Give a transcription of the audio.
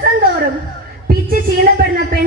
തോറും പിച്ച് ചീന്തപ്പെടുന്ന.